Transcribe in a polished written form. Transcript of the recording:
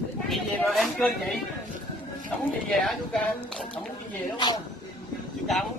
Chị về mà em kênh chị. Không muốn chị về hả chú Ca? Không muốn chị về đúng không? Chú Ca muốn.